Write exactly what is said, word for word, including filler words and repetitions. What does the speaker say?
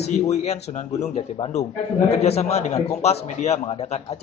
U I N Sunan Gunung Jati Bandung bekerjasama dengan Kompas Media mengadakan acara.